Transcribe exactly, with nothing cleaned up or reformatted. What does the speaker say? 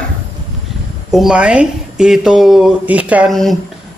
Umai itu ikan.